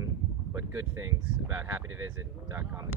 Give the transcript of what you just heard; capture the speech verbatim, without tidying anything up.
But good things about happy to visit dot com.